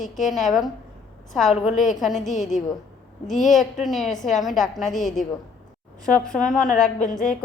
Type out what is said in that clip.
Chicken এবং চাউলগুলি এখানে দিয়ে দিব। দিয়ে একটু নেড়েচেড়ে আমি ঢাকনা দিয়ে দিব। সব সময় মনে রাখবেন যে।